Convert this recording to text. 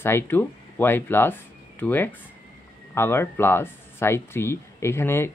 Psi two y plus two x, আবার plus সাই three, এখানে।